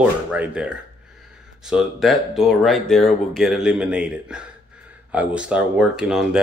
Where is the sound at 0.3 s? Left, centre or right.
Centre.